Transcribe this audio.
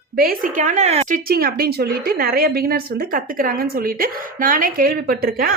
பேசிக்கான ஸ்டிச்சிங் அப்படின்னு சொல்லிட்டு நிறைய பிகினர்ஸ் வந்து கற்றுக்குறாங்கன்னு சொல்லிட்டு நானே கேள்விப்பட்டிருக்கேன்.